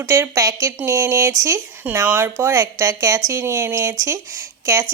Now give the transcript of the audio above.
Packet নিয়ে নিয়েছি, নেওয়ার পর একটা ক্যাচি নিয়ে নিয়েছি। ক্যাচি।